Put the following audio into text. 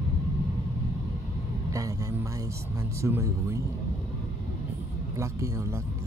Cây này cây mai xanh xương mai gũi. Lucky.